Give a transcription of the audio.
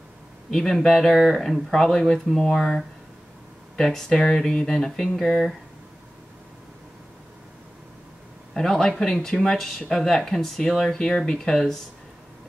Even better and probably with more dexterity than a finger. I don't like putting too much of that concealer here because